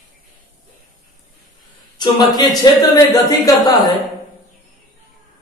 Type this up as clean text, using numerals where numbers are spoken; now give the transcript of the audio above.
चुंबकीय क्षेत्र में गति करता है।